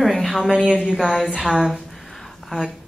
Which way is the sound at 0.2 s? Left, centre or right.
Centre.